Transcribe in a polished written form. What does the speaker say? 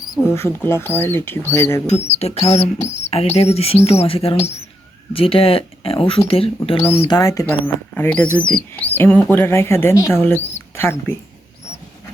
ওই ওষুধগুলো খাওয়াইলে ঠিক হয়ে যাবে। ওষুধ খাওয়ার আর এটার ভিতরে সিমটম আছে, কারণ যেটা ওষুধের ওটা দাঁড়াইতে পারে না, আর এটা যদি এমন করে রাখা দেন তাহলে থাকবে।